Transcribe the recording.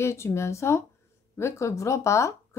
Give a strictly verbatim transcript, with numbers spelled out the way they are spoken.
주면서 왜 그걸 물어봐?